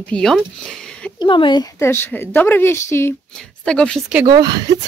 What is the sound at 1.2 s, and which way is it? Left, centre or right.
Speech, left.